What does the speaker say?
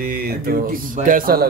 तो कैसा लगा?